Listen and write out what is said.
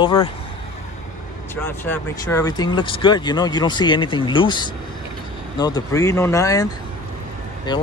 Over drive shaft, make sure everything looks good. You know, you don't see anything loose, no debris, no nothing. They